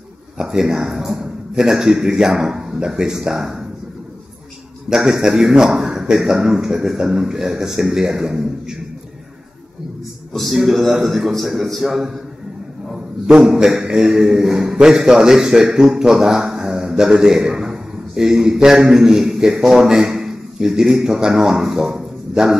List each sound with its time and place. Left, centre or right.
0.4 s a man's voice: centre
4.8 s a man's voice: centre
10.3 s a man's voice: centre
13.6 s a man's voice: centre
21.9 s a sound: centre